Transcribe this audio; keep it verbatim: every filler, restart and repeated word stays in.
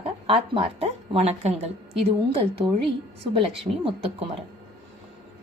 ஆத்மார்த்த வணக்கங்கள். இது உங்கள் தோழி சுபலட்சுமி முத்துக்குமரன்.